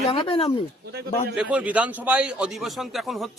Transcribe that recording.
জানাবেন আপনি? দেখুন, বিধানসভায় অধিবেশন তো এখন হচ্ছে।